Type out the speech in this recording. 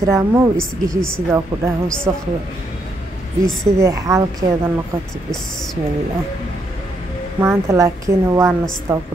Tiraamow isdhihi sidaa ku dhahay wasaqda iyo sidee xaalkeeda noqotay. Bismillaah, maanta laakiin waa nastaa.